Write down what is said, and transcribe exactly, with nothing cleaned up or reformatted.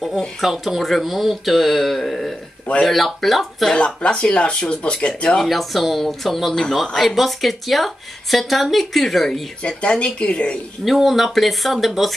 On- quand on remonte euh, Ouais. de la place, De la place, il a la chose Boschetia. Il a son, son monument. Ah, Et Boschetia, c'est un écureuil. C'est un écureuil. Nous, on appelait ça des.